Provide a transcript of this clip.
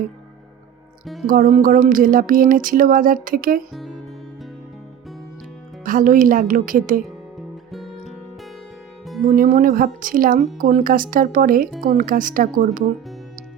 গরম গরম জিলাপি এনেছিল বাজার থেকে, ভালোই লাগলো খেতে। মনে মনে ভাবছিলাম কোন কাজটার পরে কোন কাজটা করব।